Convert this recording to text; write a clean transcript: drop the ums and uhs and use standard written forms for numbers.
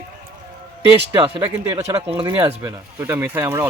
টেস্টটা সেটা কিন্তু এটা ছাড়া কোনোদিনই আসবে না। তো এটা মেশাই আমরা।